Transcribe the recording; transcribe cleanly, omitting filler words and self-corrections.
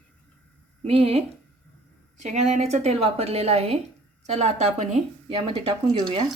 मी हे शेंगदाण्याचं तेल वापरलेलं आहे. चला आता आपण हे यामध्ये टाकून घेऊया.